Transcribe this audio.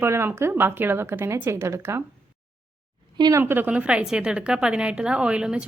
അതുപോലെ നമുക്ക് ബാക്കിയുള്ളതൊക്കെ തന്നെ ചെയ്തെടുക്കാം. ഇനി നമുക്കിതൊക്കെ ഒന്ന് ഫ്രൈ ചെയ്തെടുക്കാം. അപ്പോൾ അതിനായിട്ട് ഓയിലൊന്ന്